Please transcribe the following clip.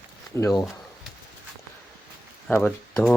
જો આ બધો.